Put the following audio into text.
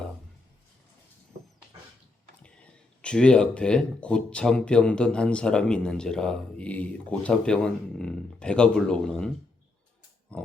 주의 앞에 고창병 든 한 사람이 있는지라. 이 고창병은 배가 불러오는